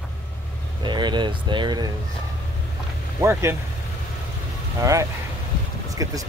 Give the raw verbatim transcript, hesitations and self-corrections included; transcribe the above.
There it is, there it is. Working. All right, let's get this.